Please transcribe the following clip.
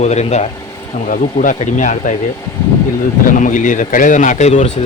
ಹೋದ್ರಿಂದ ನಮ್ಗೆ ಅದು ಕೂಡ ಕಡಿಮೆ ಆಗ್ತಾಯಿದೆ. ಇಲ್ಲದಿದ್ದರೆ ನಮಗೆ ಇಲ್ಲಿ ಕಳೆದ 4-5 ವರ್ಷದಿಂದ.